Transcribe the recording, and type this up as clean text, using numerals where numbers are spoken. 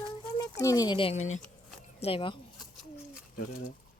นี่นี่แดงมันเนี่ย ได้ปะ เดี๋ยวเดี๋ยวเดี๋ยว